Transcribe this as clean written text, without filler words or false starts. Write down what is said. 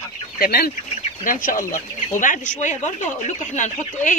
تمام، ده ان شاء الله. وبعد شوية برضو هقول لكم إحنا هنحط إيه.